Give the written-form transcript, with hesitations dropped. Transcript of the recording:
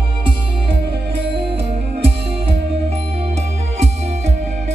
(no speech)